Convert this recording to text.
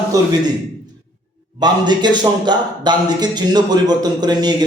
বিধি, বাম দিকের সংখ্যা ডান দিকের চিহ্ন পরিবর্তন করে নিয়ে গেলে।